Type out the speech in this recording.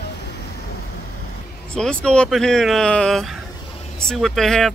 So let's go up in here and see what they have.